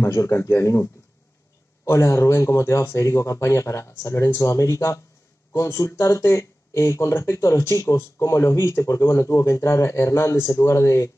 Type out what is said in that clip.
Mayor cantidad de minutos. Hola Rubén, ¿cómo te va? Federico Campaña para San Lorenzo de América. Consultarte con respecto a los chicos, ¿cómo los viste? Porque bueno, tuvo que entrar Hernández en lugar de